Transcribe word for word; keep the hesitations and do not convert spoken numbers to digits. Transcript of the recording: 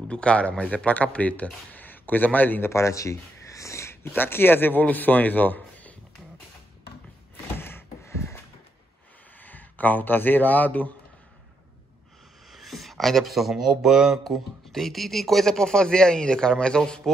Do cara, mas é placa preta. Coisa mais linda Parati. E tá aqui as evoluções, ó. O carro tá zerado. Ainda precisa arrumar o banco. Tem, tem, tem coisa pra fazer ainda, cara. Mas aos poucos.